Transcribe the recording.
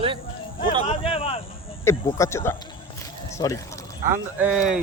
এ বোকাচোদা, sorry. এই।